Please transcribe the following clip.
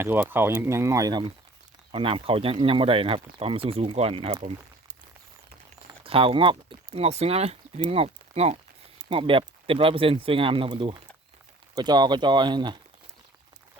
คือว่าเขายังน้อยนะครับ เอาน้ำเขายังไม่ได้นะครับตอนมันสูงๆก่อนนะครับผม ข่าวงอกงอกสวยงามไหมพี่งอกงอก งอกแบบเต็ม100%สวยงามนะผมดู กระจอกระจอนี่นะ